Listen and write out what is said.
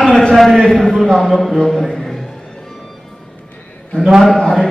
रक्षा के लिए इस त्रिशूल का हम लोग प्रयोग करेंगे। धन्यवाद। आगे।